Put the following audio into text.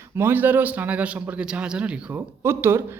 মহেঞ্জোদারো স্নানাগার সম্পর্কে যা জানো লিখো। উত্তর।